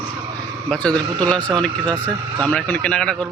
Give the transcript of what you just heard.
বাচ্চাদের পুতুল আছে, অনেক কিছু আছে। তো আমরা এখন কেনাকাটা করবো।